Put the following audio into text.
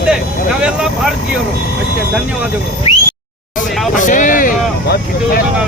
ನಾವೆಲ್ಲ ಭಾರತೀಯರು ಅಷ್ಟೇ. ಧನ್ಯವಾದಗಳು. ಇದು.